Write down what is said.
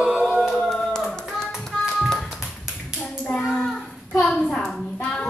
감사합니다. 감사합니다.